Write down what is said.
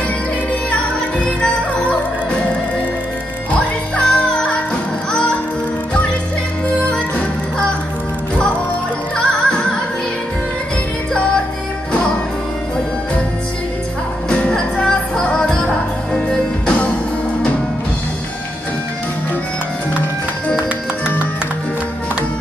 일이 아니라 얼싸 좋다 얼씨구 좋다 벌나기는 이리저리 벌꽃을 찾아서 날아간다.